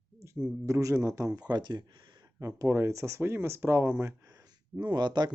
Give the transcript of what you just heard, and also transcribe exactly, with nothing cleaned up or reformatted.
Дружина там в хаті е, порається своїми справами. Ну, а так.